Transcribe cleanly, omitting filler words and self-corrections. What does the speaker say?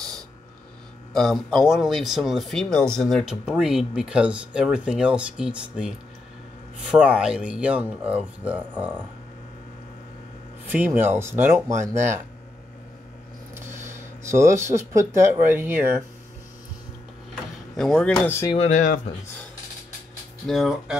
I want to leave some of the females in there to breed because everything else eats the fry, the young of the females, and I don't mind that. So let's just put that right here, and we're going to see what happens. Now,